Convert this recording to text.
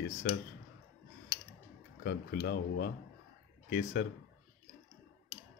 केसर का घुला हुआ केसर।